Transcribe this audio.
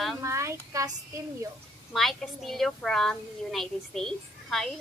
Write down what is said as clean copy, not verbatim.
Mike Castillo. Mike Castillo from United States. Hi.